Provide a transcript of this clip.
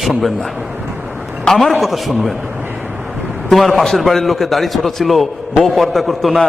শুনবেন না, আমার কথা শুনবেন। তোমার পাশের বাড়ির লোকের দাড়ি ছোট ছিল, বউ পর্দা করতো না।